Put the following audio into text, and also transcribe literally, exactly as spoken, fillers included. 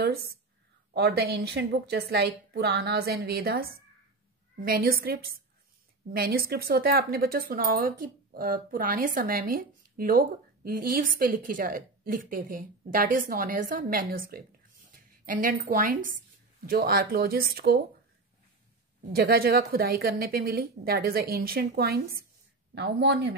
Or the ancient book just like Puranas and Vedas. Manuscripts, manuscripts होता है, आपने बच्चों सुना होगा कि पुराने समय में लोग लीव्स पे लिखी जा लिखते थे, that is known as a manuscript. And then coins जो आर्कियोलॉजिस्ट को जगह जगह खुदाई करने पे मिली, that is the ancient coins. Now monument.